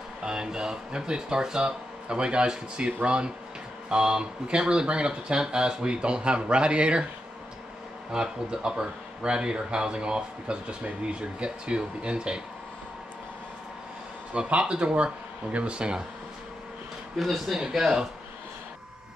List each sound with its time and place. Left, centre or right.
0.2 s speech: centre
8.1 s speech: right
14.3 s speech: right
17.2 s speech: centre
17.6 s speech: centre